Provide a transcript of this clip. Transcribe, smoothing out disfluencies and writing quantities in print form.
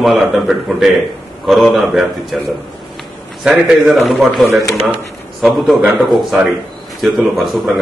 అడ్డం పెట్టుకుంటే కరోనా వ్యాప్తి చెందదు. శానిటైజర్ అందుబాటులో లేకున్నా సబ్బుతో గంటకు ఒకసారి చేతులను పరిశుభ్రంగా.